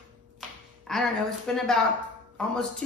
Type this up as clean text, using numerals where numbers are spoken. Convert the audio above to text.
I don't know, it's been about almost 2